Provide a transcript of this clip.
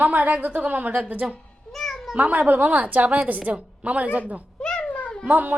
মামা ডাক দাও তো, মামা ডাক দাও, যাও। মামার বলো, মামা চা বানাইতেছি, যাও মামার ডাক দাও। মামা।